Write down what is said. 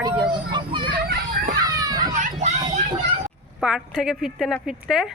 বাড়ি যাবো। পার্ক থেকে ফিরতে না ফিরতে।